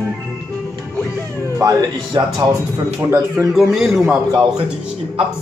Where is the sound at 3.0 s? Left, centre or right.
Right.